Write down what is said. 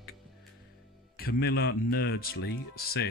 Camilla Nerdsley said,